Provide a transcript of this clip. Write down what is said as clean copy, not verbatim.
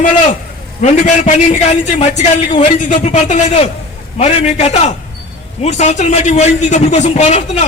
2012 కాడి నుంచి మత్స్యకారులకి ఓఎన్జీ డబ్బులు పడతలేదు. మరి మేము గత 3 సంవత్సరాల మట్టి ఓఎన్జీ డబ్బుల కోసం పోరాడుతున్నాం.